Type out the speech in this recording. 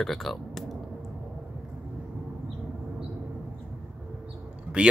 Sugarcoat. Be